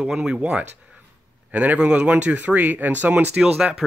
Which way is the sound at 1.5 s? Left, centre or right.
Right.